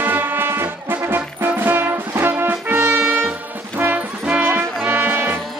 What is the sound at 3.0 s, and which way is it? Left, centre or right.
Music, right.